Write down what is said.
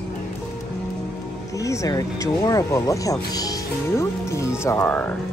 These are adorable. Look how cute these are.